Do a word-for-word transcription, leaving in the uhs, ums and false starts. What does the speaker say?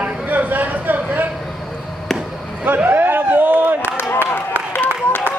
Let's go, Zach. Let's go, Zach. Good boy.